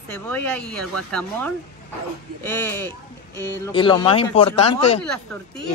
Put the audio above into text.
Cebolla y el guacamole. Y lo más importante, y las tortillas.